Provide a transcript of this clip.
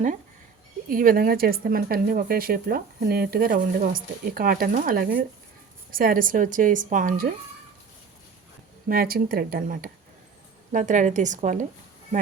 ఈ విధంగా చేస్తే మనకు అన్నీ ఒకే షేప్లో నీట్గా రౌండ్గా వస్తాయి. ఈ కాటన్ అలాగే శారీస్లో వచ్చే ఈ sponge matching thread అనమాట. ఇలా థ్రెడ్ తీసుకోవాలి.